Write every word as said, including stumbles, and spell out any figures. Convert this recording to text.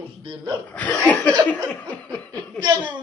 Deyirlər. Gene.